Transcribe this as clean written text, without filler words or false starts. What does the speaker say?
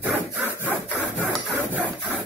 (no speech)